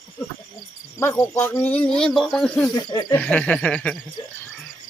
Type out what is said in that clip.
บ้านกกอกหนีหนีบ่